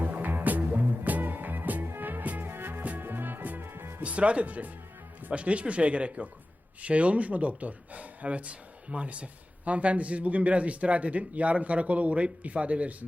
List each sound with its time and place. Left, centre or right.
0.0 s music: right
4.0 s speech: right